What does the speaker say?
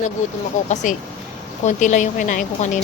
Nagutom ako kasi konti lang yung kinain ko kanina.